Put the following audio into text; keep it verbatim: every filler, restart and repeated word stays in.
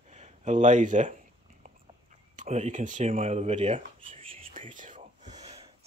A laser that you can see in my other video. So she's beautiful.